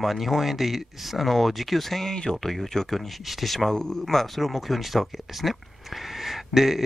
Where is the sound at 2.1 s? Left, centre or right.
Left.